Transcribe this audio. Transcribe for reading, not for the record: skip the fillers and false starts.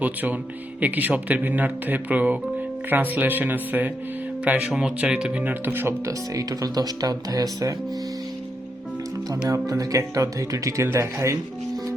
বচন, একই শব্দের ভিন্নার্থে প্রয়োগ, ট্রান্সলেশন আছে, প্রায় সমোচ্চারিত ভিন্নার্থক শব্দ আছে। এই টোটাল 10টা অধ্যায় আছে। তো আমি আপনাদেরকে একটা অধ্যায় একটু ডিটেল দেখাই।